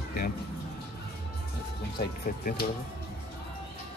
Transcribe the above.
हैं आप, साइड करते हैं थोड़ा सा।